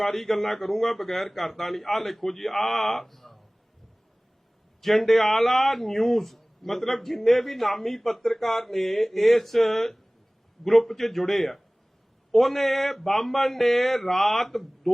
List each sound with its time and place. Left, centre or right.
0.0 s a man's voice: centre
4.8 s a man's voice: centre